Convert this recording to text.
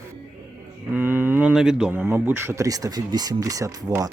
Ну, невідомо, мабуть, що 380 Вт.